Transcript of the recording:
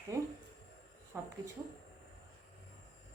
সব কিছু।